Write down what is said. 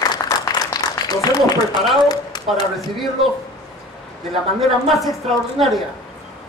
Nos hemos preparado para recibirlos de la manera más extraordinaria.